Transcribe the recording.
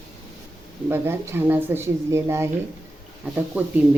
बघा, छान असं शिजलेलं आहे. आता कोथिंबीर.